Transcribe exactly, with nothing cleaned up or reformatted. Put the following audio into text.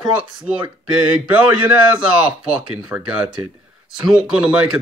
Like big billionaires, ah, oh, fucking forget it. It's not gonna make a